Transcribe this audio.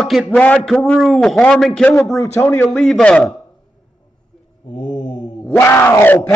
Rod Carew, Harmon Killebrew, Tony Oliva. Ooh. Wow,